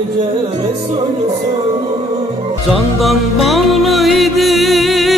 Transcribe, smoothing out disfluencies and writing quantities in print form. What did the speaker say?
Resulsün. Candan bağlıydı.